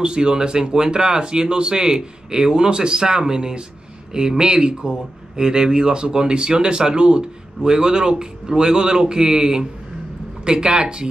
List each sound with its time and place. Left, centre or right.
0.0 s speech: right